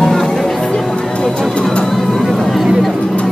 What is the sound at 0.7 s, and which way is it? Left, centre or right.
Music, left.